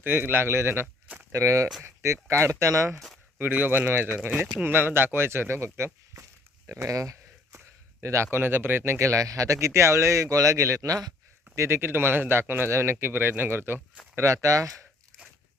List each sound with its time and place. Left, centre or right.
0.0 s a man's voice: right
1.3 s speech: right
1.8 s speech: right
3.3 s speech: right
6.7 s a sound: right
8.0 s a man's voice: right
8.3 s speech: right
11.8 s speech: right
14.4 s a man's voice: right